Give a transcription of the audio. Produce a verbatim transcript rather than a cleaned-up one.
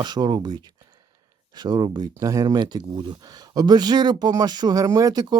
А що робить? Що робить? На герметик буду. Обезжирю, помащу герметиком.